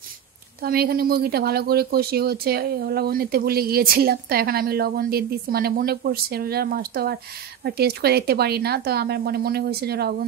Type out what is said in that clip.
তো আমি এখানে মুরগিটা ভালো করে কষিয়ে হচ্ছে লবণ দিতে ভুলে গিয়েছিলাম, তো এখন আমি লবণ দিয়ে দিচ্ছি, মানে মনে পড়ছে রোজার মাস তো আর টেস্ট করে দেখতে পারি না, তো আমার মনে মনে হয়েছে যে লবণ।